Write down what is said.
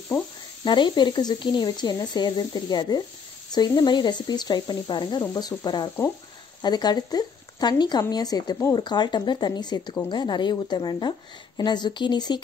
நிறைய பேருக்கு ஜுக்கினியை வச்சு என்ன செய்யறதுன்னு தெரியாது. ஸோ இந்த மாதிரி ரெசிபிஸ் ட்ரை பண்ணி பாருங்கள், ரொம்ப சூப்பராக இருக்கும். அதுக்கு அடுத்து தண்ணி கம்மியாக சேர்த்துப்போம். ஒரு 1/4 டம்ளர் தண்ணி சேர்த்துக்கோங்க, நிறைய ஊற்ற வேண்டாம். ஏன்னா ஜுக்கினி சீக்கிரம்.